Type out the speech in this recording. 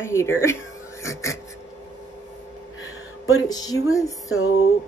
I hate her. But she was so